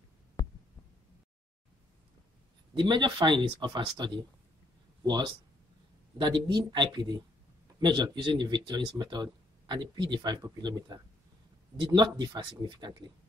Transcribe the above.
The major findings of our study was that the mean IPD measured using the Victoreen's method and the PD5 pupillometer did not differ significantly.